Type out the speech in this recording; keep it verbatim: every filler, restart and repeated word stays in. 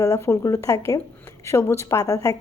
ফুলগুলো থাকে, সবুজ পাতা থাকে।